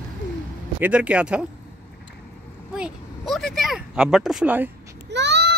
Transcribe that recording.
इधर क्या था? Wait, what is there? A butterfly. No.